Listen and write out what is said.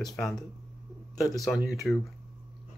Just found that it's on YouTube.